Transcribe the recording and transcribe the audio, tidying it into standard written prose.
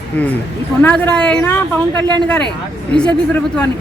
ఈ పునాది రాయి అయినా పవన్ కళ్యాణ్ గారే బీజేపీ ప్రభుత్వానికి.